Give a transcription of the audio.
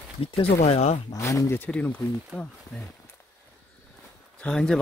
밑에서 봐야 많이 이제 체리는 보이니까. 네. 자, 이제.